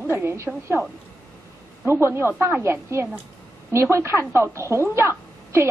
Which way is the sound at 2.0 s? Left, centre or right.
Right.